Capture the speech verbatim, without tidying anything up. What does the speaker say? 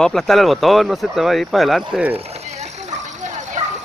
Va a aplastar el botón, no se te va a ir para adelante.